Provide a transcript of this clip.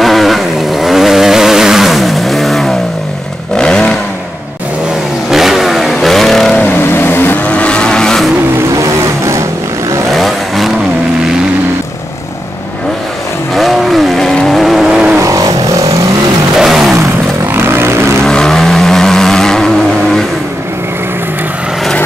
(no speech)